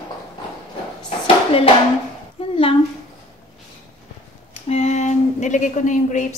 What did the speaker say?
Simple lang. Yan lang. And nilagay ko na yung grapes.